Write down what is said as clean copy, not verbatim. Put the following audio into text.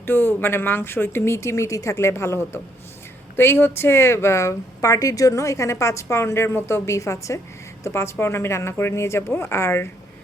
একটু মানে মাংস একটু মিটি মিটি থাকলে ভালো হতো। তো এই হচ্ছে পার্টির জন্য এখানে 5 পাউন্ডের মতো বিফ আছে। তো 5 পাউন্ড আমি রান্না করে নিয়ে যাব। আর